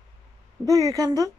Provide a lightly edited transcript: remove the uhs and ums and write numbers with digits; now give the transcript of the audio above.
But you can do.